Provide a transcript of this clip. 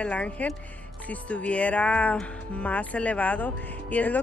El ángel si estuviera más elevado, y es lo